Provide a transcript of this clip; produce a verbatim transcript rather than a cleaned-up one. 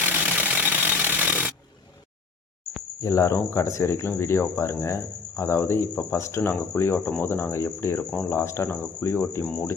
எல்லோரும் கடைசி வரைக்கும் வீடியோவை பாருங்கள். அதாவது இப்போ ஃபஸ்ட்டு நாங்கள் குழி ஓட்டும் போது நாங்கள் எப்படி இருக்கோம், லாஸ்ட்டாக நாங்கள் குழி ஓட்டி முடி.